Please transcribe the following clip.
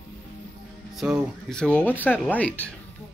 So you say, well, what's that light?